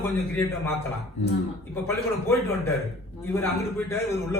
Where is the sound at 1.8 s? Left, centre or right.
Centre.